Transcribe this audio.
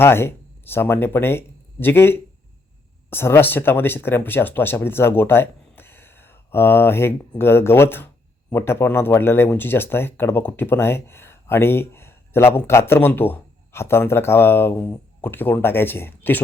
आहे. सामान्यपणे जे काही सर्रास शेतामध्ये शेतकऱ्यांपाशी असतो अशा पद्धतीचा गोटा आहे. हे गवत मोठ्या प्रमाणात वाढलेलं आहे, उंची जास्त आहे, कडबा कुट्टी पण आहे आणि त्याला आपण कातर म्हणतो, हाताने त्याला कुटके करून टाकायचे ते.